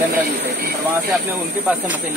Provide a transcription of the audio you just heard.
जी से, और वहाँ से आपने उनके पास से मशीन।